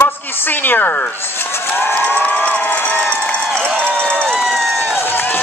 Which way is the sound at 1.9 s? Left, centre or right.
Left.